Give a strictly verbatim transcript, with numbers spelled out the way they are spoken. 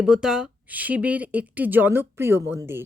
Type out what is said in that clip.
দেবতা শিবের একটি জনপ্রিয় মন্দির।